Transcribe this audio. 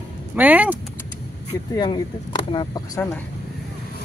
Meng, itu yang itu kenapa ke sana?